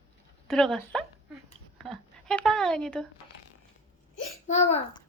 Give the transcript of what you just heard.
들어갔어? 해봐, 아니도. 봐봐.